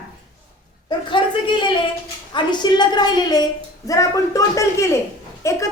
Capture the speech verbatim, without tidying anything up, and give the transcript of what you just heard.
तर खर्च केलेले आणि शिल्लक राहिलेले जर आपण टोटल केले, एकत्र.